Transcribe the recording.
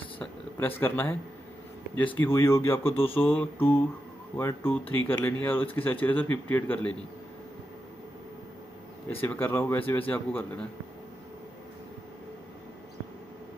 Press करना है, जिसकी हुई होगी आपको 202 1 2 3 कर लेनी है और इसकी सैचुरेशन 58 कर लेनी है। जैसे मैं कर रहा हूँ वैसे वैसे आपको कर लेना है।